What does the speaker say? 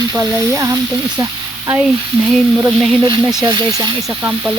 Ampalaya, hampong isa ay murag nahinog na siya, guys, ang isa ka ampalaya.